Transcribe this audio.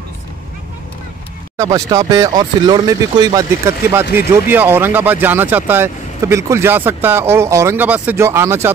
Bus stop है और सिल्लोड में भी कोई बात दिक्कत की बात नहीं। जो भी औरंगाबाद जाना चाहता है तो बिल्कुल जा सकता है और औरंगाबाद से जो आना चाहता।